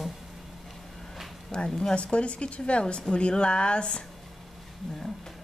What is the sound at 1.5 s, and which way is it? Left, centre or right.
A woman's voice, left.